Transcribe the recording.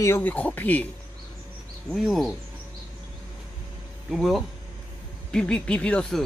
여기 커피, 우유, 이거 뭐야? 비피더스.